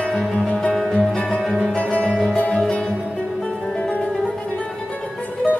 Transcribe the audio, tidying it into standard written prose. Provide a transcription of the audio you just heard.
(no speech)